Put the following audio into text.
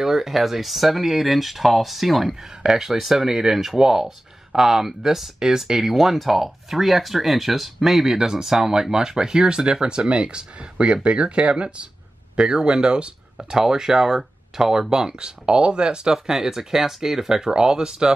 It has a 78-inch tall ceiling, actually 78-inch walls. This is 81 tall, 3 extra inches. Maybe it doesn't sound like much, but here's the difference it makes. We get bigger cabinets, bigger windows, a taller shower, taller bunks. All of that stuff, it's a cascade effect where all this stuff